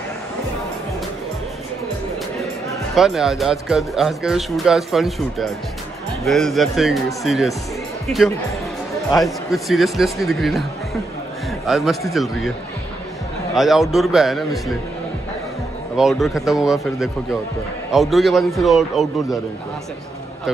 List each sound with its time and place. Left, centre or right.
2.9 s speech: centre
13.6 s speech: centre
16.0 s speech: centre